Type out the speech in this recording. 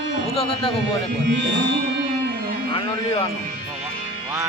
હું તો કરી નાખું ફોન એકવાર. આનો લ્યો, આનો.